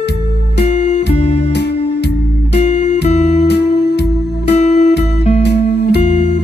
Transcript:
(no speech)